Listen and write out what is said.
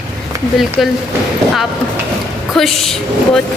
बिल्कुल आप खुश, बहुत।